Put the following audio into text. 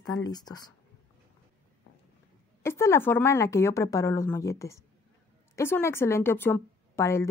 Están listos. Esta es la forma en la que yo preparo los molletes. Es una excelente opción para el